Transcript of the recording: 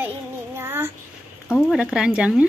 Ininya. Oh, ada keranjangnya.